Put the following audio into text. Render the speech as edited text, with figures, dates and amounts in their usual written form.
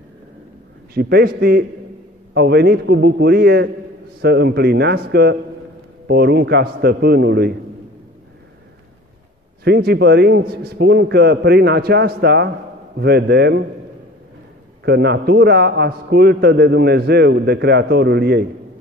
Și peștii au venit cu bucurie să împlinească porunca stăpânului. Sfinții Părinți spun că prin aceasta vedem că natura ascultă de Dumnezeu, de Creatorul ei.